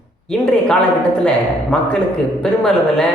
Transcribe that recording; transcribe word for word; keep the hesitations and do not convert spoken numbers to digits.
இன்றைய காலகட்டத்தில் மக்களுக்கு பெருமளவில்.